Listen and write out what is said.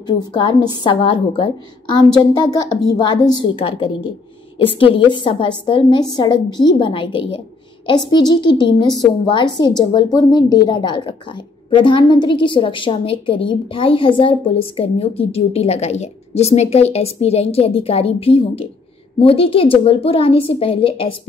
Proof car में सवार होकर आम जनता का अभिवादन स्वीकार करेंगे। इसके लिए सभा स्थल में सड़क भी बनाई गई है। एसपीजी की टीम ने सोमवार से जबलपुर में डेरा डाल रखा है। प्रधानमंत्री की सुरक्षा में करीब 2500 पुलिसकर्मियों की ड्यूटी लगाई है, जिसमें कई एसपी रैंक के अधिकारी भी होंगे। मोदी के जबलपुर आने से पहले एसपी।